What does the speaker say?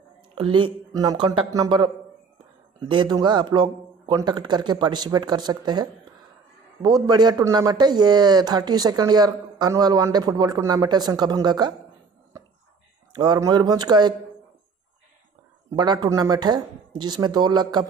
Contact number दे दूंगा, आप लोग कॉन्टैक्ट करके पार्टिसिपेट कर सकते हैं। बहुत बढ़िया टूर्नामेंट है ये। 32nd year annual one day football tournament है शंखभंगा का, और मयूरभंज का एक बड़ा टूर्नामेंट है जिसमें 2 लाख का।